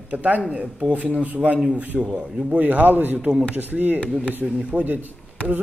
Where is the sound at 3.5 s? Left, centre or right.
Right.